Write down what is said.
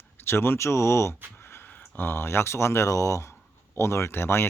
저번 주 약속한 대로 오늘 대망의.